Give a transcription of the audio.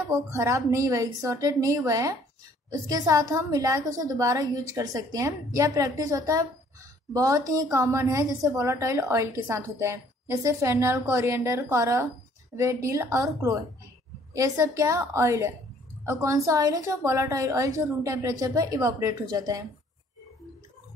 वो ख़राब नहीं हुआ है, एग्जॉस्टेड नहीं हुआ है, उसके साथ हम मिला के उसे दोबारा यूज कर सकते हैं। यह प्रैक्टिस होता है बहुत ही कॉमन है, जैसे वोलाटाइल ऑयल के साथ होता है, जैसे फेनल, कोरिएंडर, कैरावे, डिल और क्लोव, ये सब क्या है, ऑयल है। और कौन सा ऑयल है, जो वोलाटाइल ऑयल जो रूम टेम्परेचर पर इवापोरेट हो जाता है।